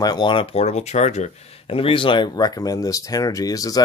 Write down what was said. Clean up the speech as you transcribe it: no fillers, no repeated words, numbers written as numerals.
Might want a portable charger. And the reason I recommend this Tenergy is